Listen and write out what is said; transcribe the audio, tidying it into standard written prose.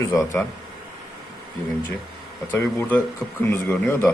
Zaten. Birinci. Ya tabii burada kıpkırmızı görünüyor da.